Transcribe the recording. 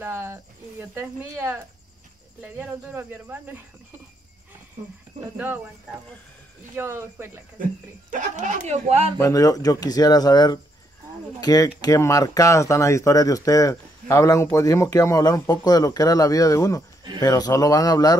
La idiotez mía le dieron duro a mi hermano y a mí. Los dos aguantamos. Y yo fue la que sufrí. Ay, Dios guarde. Bueno, yo quisiera saber qué marcadas están las historias de ustedes. Hablan un poco, dijimos que íbamos a hablar un poco de lo que era la vida de uno, pero solo van a hablar.